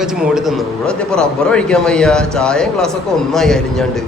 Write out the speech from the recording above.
വെച്ച് മൂടി തന്നു. ഇവിടെ എത്തിയപ്പോൾ റബ്ബർ ഒഴിക്കാൻ വയ്യ, ചായയും ഗ്ലാസ്സൊക്കെ ഒന്നായി അലിഞ്ഞാണ്ട്.